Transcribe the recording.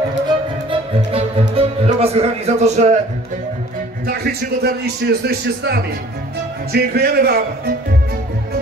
Dla was, kochani, za to, że tak licznie dotarliście, jesteście z nami. Dziękujemy wam.